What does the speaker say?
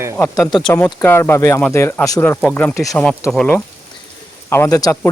অত্যন্ত চমৎকারভাবে আমাদের আশুরার প্রোগ্রামটি সমাপ্ত হলো। আমাদের চাঁদপুর।